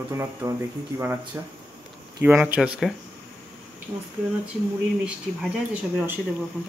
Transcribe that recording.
নতুনত্ব দেখি কি বানাচ্ছে। কি বানাচ্ছ আজকে? আজকে বানাচ্ছি মুড়ির মিষ্টি, ভাজা আছে সবে, রসে দেবো এখন।